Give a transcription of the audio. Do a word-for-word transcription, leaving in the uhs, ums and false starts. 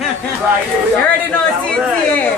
You already know T T.